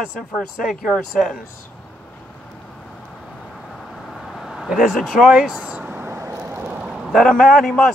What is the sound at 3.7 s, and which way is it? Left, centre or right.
Vehicle, centre.